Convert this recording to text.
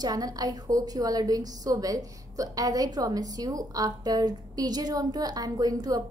Channel. I hope you all are doing so well. So as I promised you, after PG room tour, I'm going to